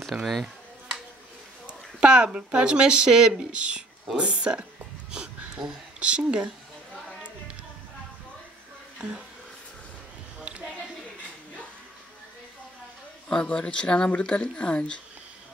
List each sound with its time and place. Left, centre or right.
0.1 s speech: centre
1.7 s speech: centre
8.9 s a sound: centre
13.3 s speech: centre